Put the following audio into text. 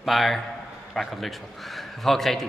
Maar maak er wat leuks van. Vooral creatief.